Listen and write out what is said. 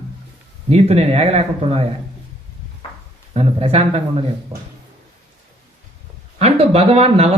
నీతో నేను ఏగలేకుంటున్నాయా, నన్ను ప్రశాంతంగా ఉండని అంటూ భగవాన్.